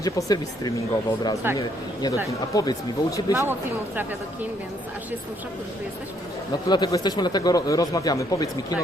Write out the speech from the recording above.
Po serwis streamingowy od razu, Tak, tak. nie do kin. A powiedz mi, bo u Ciebie. Mało filmów trafia do kin, więc aż jestem w szoku, że tu jesteśmy. No to dlatego jesteśmy, dlatego rozmawiamy. Powiedz mi, kino.